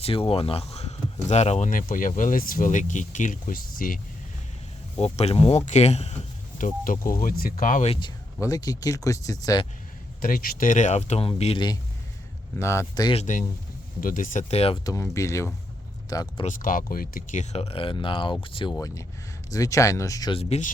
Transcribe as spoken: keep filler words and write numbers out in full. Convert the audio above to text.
Аукціонах. Зараз вони появились в великій кількості Opel Mokka. Тобто, кого цікавить, в великій кількості це три-чотири автомобілі на тиждень, до десяти автомобілів так проскакують таких е, на аукціоні. Звичайно, що збільшення.